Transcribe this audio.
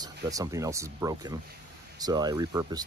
That something else is broken. So I repurposed.